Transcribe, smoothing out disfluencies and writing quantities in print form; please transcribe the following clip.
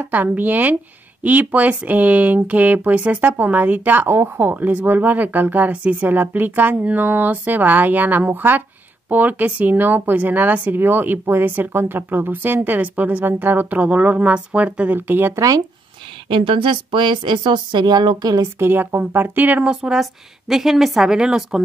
También. Y pues en que pues esta pomadita, ojo, les vuelvo a recalcar, si se la aplican no se vayan a mojar, porque si no, pues de nada sirvió y puede ser contraproducente, después les va a entrar otro dolor más fuerte del que ya traen. Entonces pues eso sería lo que les quería compartir, hermosuras. Déjenme saber en los comentarios.